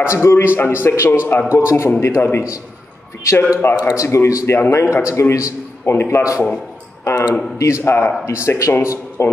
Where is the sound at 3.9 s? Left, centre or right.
Left.